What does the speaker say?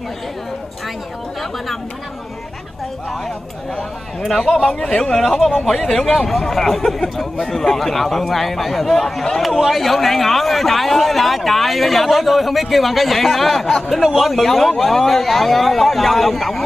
Ai nhà cũng nhớ ba năm. Người nào có bông giới thiệu, người nào không có bông phải giới thiệu nghe không? Tôi lọt nào tôi ngay nãy giờ tôi lọt. Quên vụ này ngọn trời ơi là trời, bây giờ tới tôi không biết kêu bằng cái gì nữa. Tính nó quên mừng luôn. Có dâu lộng cộng.